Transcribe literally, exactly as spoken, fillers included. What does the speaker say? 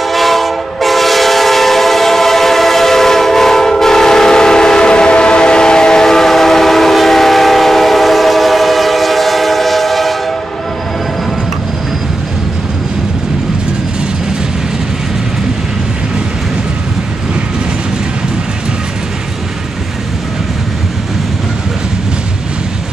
(no speech)